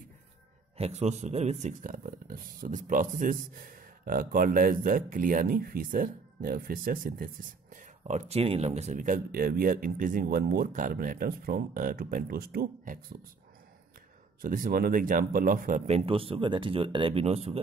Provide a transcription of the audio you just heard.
Hexose sugar with 6 carbon atoms. So this process is called as the Kiliani-Fischer synthesis or chain elongation, because we are increasing one more carbon atoms from to pentose to hexose. So this is one of the example of pentose sugar, that is your arabinose sugar.